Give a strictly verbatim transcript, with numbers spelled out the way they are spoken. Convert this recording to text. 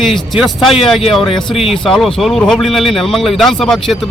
ಚಿರಸ್ಥಾಯಿಯಾಗಿ ಅವರ ಹೆಸರು ಈ ಸಾಲು ಸೋಲೂರು ಹೋಬಳಿನಲ್ಲಿ, ನೆಲಮಂಗಲ ವಿಧಾನಸಭಾ ಕ್ಷೇತ್ರದ.